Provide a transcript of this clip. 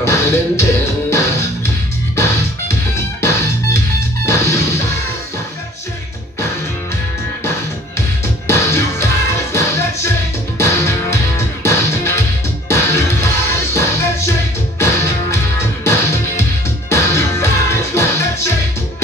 110.